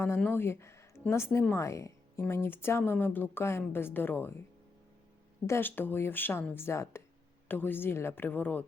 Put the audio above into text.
На ноги нас немає, і манівцями ми блукаєм без дороги. Де ж того євшану взяти, того зілля привороту?